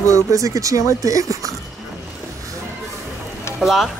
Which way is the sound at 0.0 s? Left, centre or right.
Right.